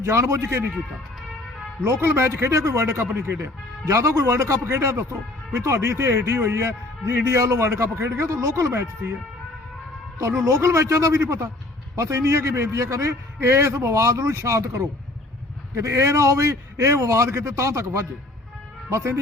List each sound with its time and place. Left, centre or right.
0.0 s speech: right
1.8 s speech: right
10.4 s speech: right
13.7 s speech: right